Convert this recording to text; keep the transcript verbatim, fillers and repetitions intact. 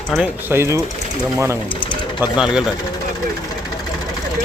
కానీ సైజు బ్రహ్మాండంగా ఉంది. పద్నాలుగు వేలు రేటు.